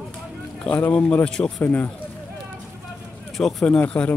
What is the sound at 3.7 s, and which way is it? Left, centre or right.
Speech, centre.